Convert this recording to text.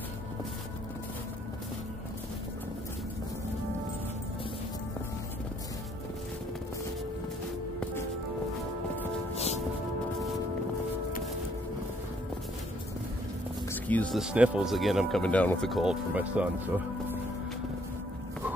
Excuse the sniffles again, I'm coming down with a cold for my son, so.